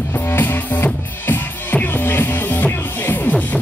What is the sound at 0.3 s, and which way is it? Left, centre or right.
Music, left.